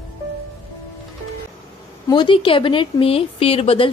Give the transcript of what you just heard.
Modi cabinet में फेरबदल।